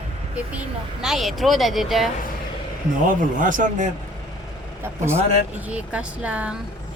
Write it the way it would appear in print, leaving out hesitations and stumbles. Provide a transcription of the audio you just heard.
Pipino. Nay, throw the dito. Nå, vil du have sådan en? Tapos, Vil du have den? Gcash lang.